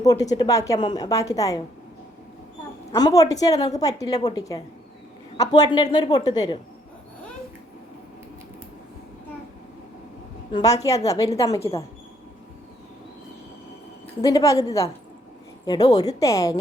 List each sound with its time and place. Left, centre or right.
0.0 s a woman's voice: centre
2.9 s a woman's voice: centre
10.5 s a woman's voice: centre
14.2 s a woman's voice: centre